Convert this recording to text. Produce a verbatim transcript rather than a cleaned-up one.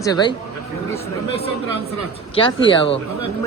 છે ભાઈ? રમેશચંદ્ર હંસરાજ. ક્યાંથી આવો? અમે.